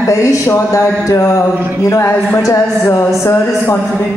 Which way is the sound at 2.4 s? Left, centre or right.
Left.